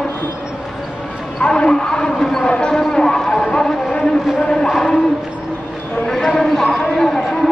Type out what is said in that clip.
اللجان الشعبية.